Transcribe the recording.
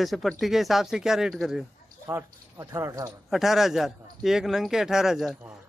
जैसे पट्टी के हिसाब से क्या रेट कर रहे हो? 60, 18 18। 18,000। एक नंग के 18,000। हाँ।